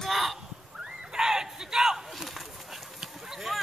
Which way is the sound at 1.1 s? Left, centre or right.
Centre.